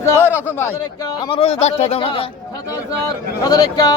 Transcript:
রতন ভাই, আমার ওই ডাক্তার দাও না। 7000, 7000।